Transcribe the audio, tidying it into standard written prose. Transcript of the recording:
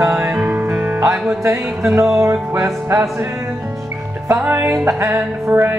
Time I would take the Northwest Passage to find the hand of Frank.